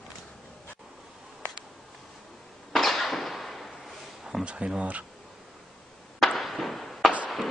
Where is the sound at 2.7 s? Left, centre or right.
Centre.